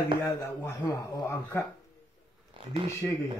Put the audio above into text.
Iyo aad uga xuma oo aan ka idiin sheegaya.